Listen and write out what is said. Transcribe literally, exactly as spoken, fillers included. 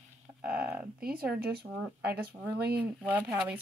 Uh, these are just, I just really love how these